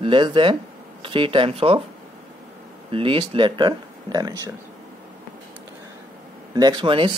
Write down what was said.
Less than 3 times of least lateral dimension. Next one is